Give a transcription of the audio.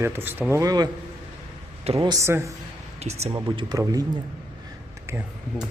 Встановили троси, якісь це, мабуть, управління. Таке.